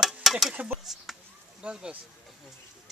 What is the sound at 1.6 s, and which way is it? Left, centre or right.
Speech, centre.